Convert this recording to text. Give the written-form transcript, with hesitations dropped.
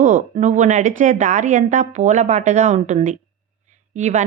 నువ్వు నడిచే దారి అంతా పూలబాటగా ఉంటుంది. ఇవన్నీ.